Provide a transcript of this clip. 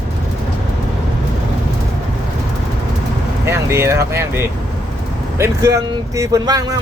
แห้งดีนะครับ แห้งดี เป็นเครื่องที่เพิ่นว่างมา